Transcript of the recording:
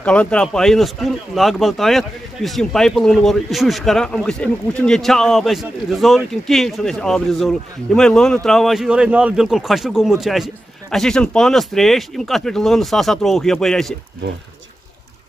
کلنترا پاینس کُن ناگبل تانٮ۪تھ یُس یِم پایپہٕ لٲنہٕ اورٕ اِشوٗ چھِ کران، یِم گٔژھۍ اَمیُک وٕچھُن، ییٚتہِ چھا آب اَسہِ رِزٲرو کِنہٕ کِہیٖنۍ چھُنہٕ اَسہِ آب رِزٲرو۔ یِمے لٲنہٕ ترٛاوان چھِ یورے نالہٕ بالکل خۄشِک گوٚمُت چھُ اَسہِ۔ اَسہِ چھِنہٕ پانَس ترٛیش، یِم کَتھ پٮ۪ٹھ لٲنہٕ ساسا ترٛووُکھ یَپٲرۍ اَسہِ۔